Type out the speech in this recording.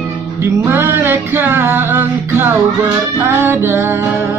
Di manakah engkau berada?